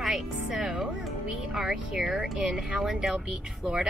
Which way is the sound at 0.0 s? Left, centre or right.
Centre.